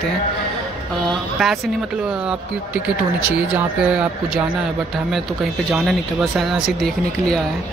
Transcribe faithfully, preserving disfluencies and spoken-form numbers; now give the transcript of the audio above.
हैं। पैसे नहीं, मतलब आपकी टिकट होनी चाहिए जहाँ पे आपको जाना है, बट हमें तो कहीं पे जाना नहीं था, बस ऐसे ही देखने के लिए आए हैं।